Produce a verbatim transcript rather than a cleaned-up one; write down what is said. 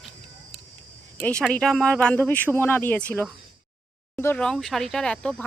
এই শাড়িটা আমার বান্ধবী সুমনা দিয়েছিল। সুন্দর রং শাড়িটার, এত।